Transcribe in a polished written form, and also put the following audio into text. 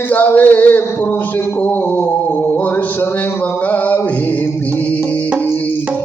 गावे पुरुष को और समय मंगावे भी।